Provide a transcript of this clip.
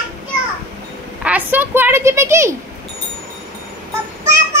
ଆସ, କୁଆଡ଼େ ଯିବେ କି?